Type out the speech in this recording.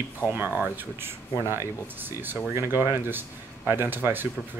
Palmar arch, which we're not able to see. So we're going to go ahead and just identify superficial.